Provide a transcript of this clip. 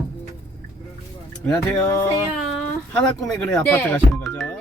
안녕하세요. 안녕하세요. 하나꿈에 그린 아파트 네. 가시는 거죠?